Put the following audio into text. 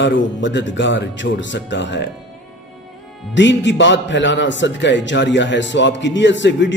मददगार छोड़ सकता है। दीन की बात फैलाना सदका जारिया है, सो आपकी नीयत से वीडियो।